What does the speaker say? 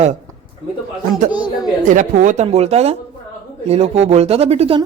એરા ફુવો તને બોલતા હતા? લીલો ફુવો બોલતા હતા બેટું તને?